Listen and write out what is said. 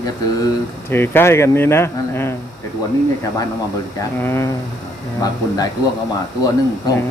จะซื้อ ถือใกล้กันนี่นะ นั่นแหละ แต่ตัวนี้เนี่ยชาวบ้านเอามาบริจาค บางคนได้ตัวก็เอามาตัวหนึ่งสอง